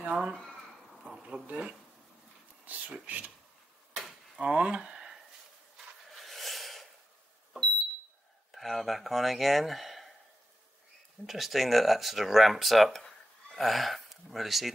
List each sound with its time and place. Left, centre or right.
0.1 s speech: centre
1.2 s speech: right
3.1 s speech: right
4.4 s speech: right
6.1 s a sound: centre
8.5 s speech: centre
11.2 s speech: centre